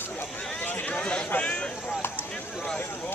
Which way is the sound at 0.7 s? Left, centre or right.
Left.